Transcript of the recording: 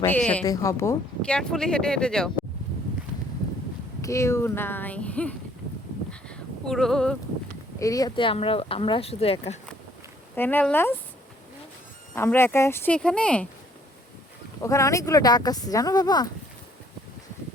একসাথে হব। কেয়ারফুলি হেঁটে হেঁটে যাও। কেউ নাই পুরো এরিয়াতে, আমরা আমরা শুধু একা, তাই না আল্লাহ? আমরা একা আসছি এখানে। ওখানে অনেকগুলো ডাক আছে জানো বাবা।